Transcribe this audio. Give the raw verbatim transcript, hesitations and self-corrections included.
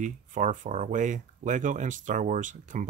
Far, far away, LEGO and Star Wars combined.